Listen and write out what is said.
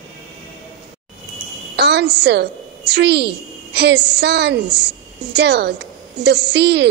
Answer 3. His sons dug the field.